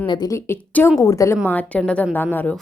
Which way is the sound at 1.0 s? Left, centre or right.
Left.